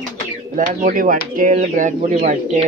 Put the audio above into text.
Black body white tail, black body white tail.